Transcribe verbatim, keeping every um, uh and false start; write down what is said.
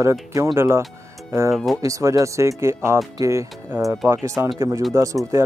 फ़र्क क्यों डला? वो इस वजह से कि आपके पाकिस्तान के मौजूदा सूरत।